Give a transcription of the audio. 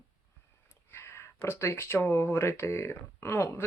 Просто якщо говорити, ну,